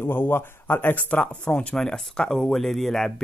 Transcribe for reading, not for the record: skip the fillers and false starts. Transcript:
وهو ال extra front man أصدقاء، وهو الذي يلعب.